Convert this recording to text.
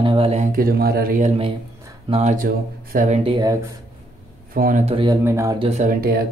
आने वाले हैं कि जो हमारा Realme Narzo 70X phone है, तो Realme Narzo 70X।